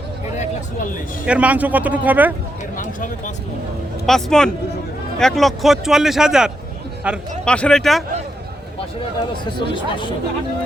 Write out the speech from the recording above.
এটা 1,44,000। এর মাংস কতটুকু হবে? এর মাংস হবে 5 মণ। 5 মণ, 1,44,000। আর পাশের এটা? পাশের এটা হলো 46,500।